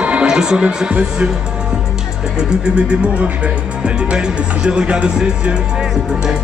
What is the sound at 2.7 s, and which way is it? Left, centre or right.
Speech, right.